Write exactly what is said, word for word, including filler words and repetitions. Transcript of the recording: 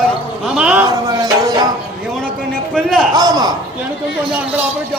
மாமா, இவனுக்கும் நெப்பு இல்ல. ஆமா. எனக்கும் கொஞ்சம் அங்கலாப்புல.